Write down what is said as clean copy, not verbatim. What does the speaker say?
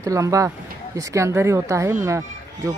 तो लंबा इसके अंदर ही होता है। जो।